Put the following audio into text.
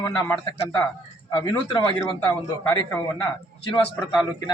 ಮಾಡ್ತಕ್ಕಂಥ ವಿನೂತನವಾಗಿರುವಂತಹ ಒಂದು ಕಾರ್ಯಕ್ರಮವನ್ನ ಶ್ರೀನಿವಾಸಪುರ ತಾಲೂಕಿನ.